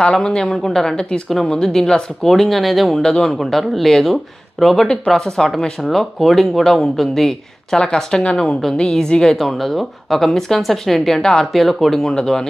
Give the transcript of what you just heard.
చాలామంది ఏమనుకుంటారంటే తీసుకునే ముందు దీంట్లో అసలు కోడింగ్ అనేది ఉండదు అనుకుంటారు. లేదు, రోబోటిక్ ప్రాసెస్ ఆటోమేషన్లో కోడింగ్ కూడా ఉంటుంది, చాలా కష్టంగానే ఉంటుంది, ఈజీగా అయితే ఉండదు. ఒక మిస్కన్సెప్షన్ ఏంటి అంటే ఆర్పిఏలో కోడింగ్ ఉండదు అని.